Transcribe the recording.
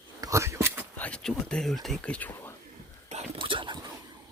너가 열. 아, 이쪽은 내가 열 테니까 이쪽으로 와. 날 보잖아, 그럼.